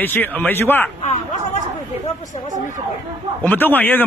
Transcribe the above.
煤气罐。啊，我说我是贵妃，他说不是，我是煤气罐。我们东莞也有个。